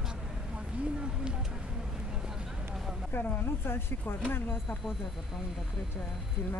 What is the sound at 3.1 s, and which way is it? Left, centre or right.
Speech, left.